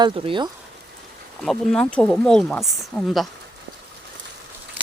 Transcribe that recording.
Duruyor. Ama bundan tohum olmaz. Onu da.